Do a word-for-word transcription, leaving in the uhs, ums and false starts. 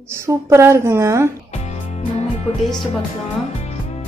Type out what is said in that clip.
சூப்பராக இருக்குங்க. நம்ம இப்போ டேஸ்ட்டு பார்க்கலாம்.